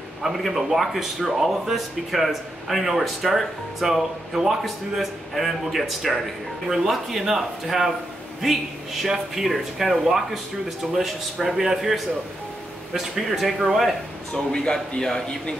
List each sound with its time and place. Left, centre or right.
0.2 s a man's voice: centre
11.6 s a man's voice: centre
12.9 s a man's voice: centre
14.3 s speech: centre